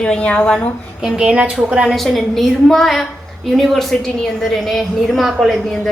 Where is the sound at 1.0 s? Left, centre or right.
Centre.